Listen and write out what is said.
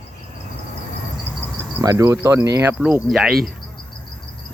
มาดูต้นนี้ครับลูกใหญ่